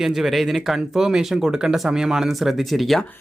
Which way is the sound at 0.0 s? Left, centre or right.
Centre.